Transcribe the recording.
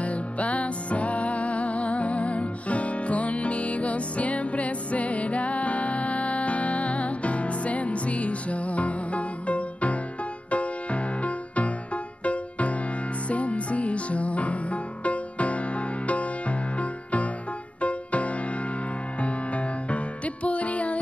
Al pasar, conmigo siempre será sencillo. Sencillo. Te podría